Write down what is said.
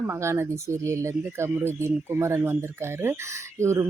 மகாநதி சீரியல்லேருந்து கமருதீன் குமரன் வந்திருக்காரு. இவர்.